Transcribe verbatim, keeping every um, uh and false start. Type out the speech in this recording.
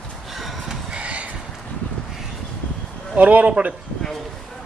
Oro oro Pradip.